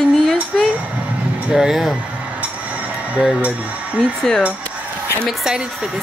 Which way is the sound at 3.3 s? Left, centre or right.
Right.